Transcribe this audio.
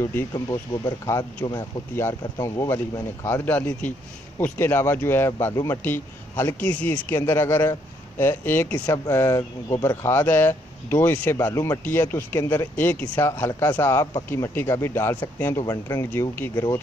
Decompost गोबर खाद जो मैं खुद तैयार करता हूँ वो वाली मैंने खाद डाली थी। उसके अलावा जो है बालू मट्टी हल्की सी इसके अंदर, अगर एक हिस्सा गोबर खाद है, दो हिस्से बालू मट्टी है, तो उसके अंदर एक हिस्सा हल्का सा आप पक्की मट्टी का भी डाल सकते हैं, तो वंटरिंग जीव की ग्रोथ।